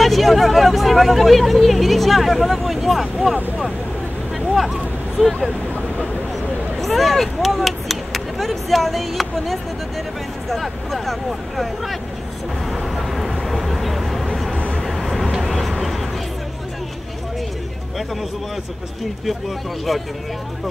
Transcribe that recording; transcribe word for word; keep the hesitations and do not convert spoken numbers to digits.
Кириченко головой, головой. Кириченко головой. О, о, о, о, супер. Все, молодці. Тепер взяли її, понесли до дерева і назад. Так, отак, о, правильно. Это называется костюм теплоотражательный. Это